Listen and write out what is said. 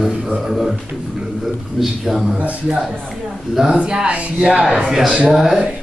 Come si chiama? La SIAE. La SIAE.